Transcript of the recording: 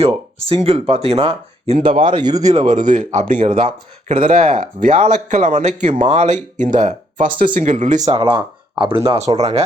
Single பார்த்தீங்கன்னா இந்த வார இறுதியில் வருது அப்படிங்கிறது தான். கிட்டத்தட்ட வியாழக்கிழமை அன்னைக்கு மாலை இந்த first single release ஆகலாம் அப்படின்னு தான் சொல்கிறாங்க.